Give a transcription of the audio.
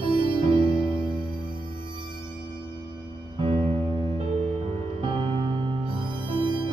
(no speech)